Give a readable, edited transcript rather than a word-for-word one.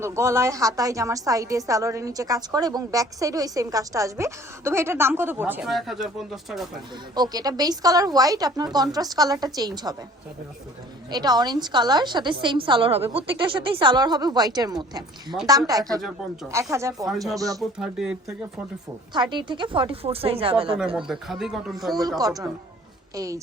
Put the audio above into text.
গলায়, হাতায়, জামার সাইডে, সালোয়ারের নিচে কাজ করে এবং ব্যাক সাইডেও এই সেম কাজটা আসবে। তবে এটার দাম কত পড়ছে? মাত্র 1050 টাকা থাকবে। ওকে, এটা base colour white, আপনার কন্ট্রাস্ট কালারটা চেঞ্জ হবে। এটা অরেঞ্জ কালার, সাথে সেম সালোয়ার হবে। প্রত্যেকটার সাথেই সালোয়ার হবে হোয়াইটের মধ্যে। দামটা কি? 1050। 1050। সাইজ হবে আপু 38 থেকে 44। 38 থেকে 44 সাইজ ফুল কটনের অ্যাভেলেবল। মধ্যে, খাদি কটন থাকবে কাপড়টা। ফুল কটন। এই।